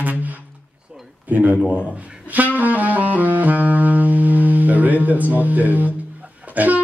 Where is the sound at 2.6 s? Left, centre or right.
Right.